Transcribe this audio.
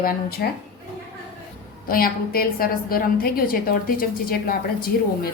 લેવાનું છે. તો અહીંયા આપણું તેલ સરસ ગરમ થઈ ગયું છે, તો અડધી ચમચી જેટલું આપણે જીરું ઉમેરી.